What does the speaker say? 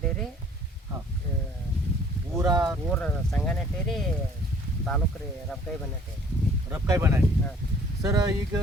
ರೀ. ಊರ? ಊರ ಸಂಗನಟ್ಟಿ ರೀ, ತಾಲೂಕು ರೀ ರಬ್ಕೈ ಬನ್ನಟ್ಟಿ. ರಬ್ಕಾಯಿ ಬನಾಡಿ. ಹಾಂ. ಸರ್, ಈಗ.